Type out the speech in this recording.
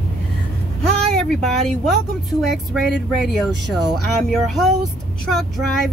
Hi, everybody. Welcome to X-Rated Radio Show. I'm your host, Truck Driver.